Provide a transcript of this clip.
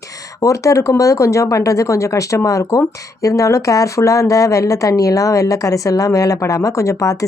ஒருத்தர் இருக்கும்போது கொஞ்சம் பண்ணுறது கொஞ்சம் கஷ்டமாக இருக்கும். இருந்தாலும் கேர்ஃபுல்லாக அந்த வெள்ளை தண்ணியெல்லாம் வெள்ளை கரைசல்லாம் மேலே படாமல் கொஞ்சம் பார்த்து.